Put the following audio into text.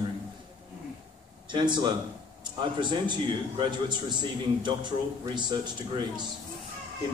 Chancellor, I present to you graduates receiving doctoral research degrees. In